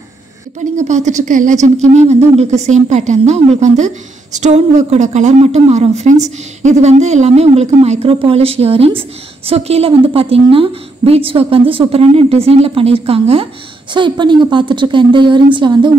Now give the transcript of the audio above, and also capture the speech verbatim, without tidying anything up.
இப்போ நீங்கள் பார்த்துட்ருக்க எல்லா ஜிமிக்கியுமே வந்து உங்களுக்கு சேம் பேட்டர்ன் தான். உங்களுக்கு வந்து ஸ்டோன் ஒர்க்கோட கலர் மட்டும் மாறும் ஃப்ரெண்ட்ஸ். இது வந்து எல்லாமே உங்களுக்கு micro polish earrings. So கீழே வந்து பார்த்தீங்கன்னா பீட்ஸ் ஒர்க் வந்து சூப்பரான டிசைனில் பண்ணியிருக்காங்க. ஸோ இப்போ நீங்கள் பார்த்துட்ருக்க இந்த இயரிங்ஸில் வந்து.